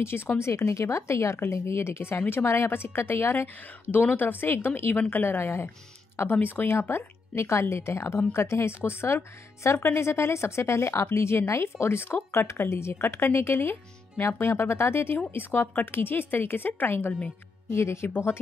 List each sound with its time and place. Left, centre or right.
0.4 s a woman's voice: left